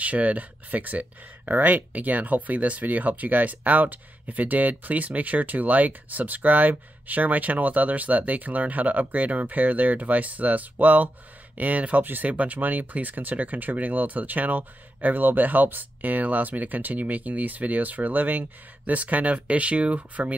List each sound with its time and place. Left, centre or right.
0.0 s speech: right